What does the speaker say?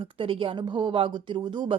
ಭಕ್ತರಿಗೆ ಅನುಭವವಾಗುತ್ತಿರುವುದು.